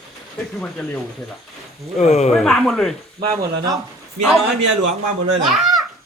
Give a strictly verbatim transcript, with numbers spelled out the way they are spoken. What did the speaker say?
ก็คือมันจะเร็วใช่หรอ เออ ไม่มาหมดเลย มาหมดแล้วเนาะเมียน้อยเมียหลวงมาหมดเลยเหรอ